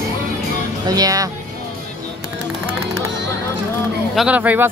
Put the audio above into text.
Yeah. You're gonna free bus.